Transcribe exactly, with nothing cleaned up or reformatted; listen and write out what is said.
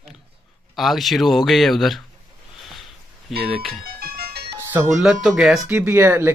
आग शुरू हो गई है उधर, ये देखें। सहूलत तो गैस की भी है।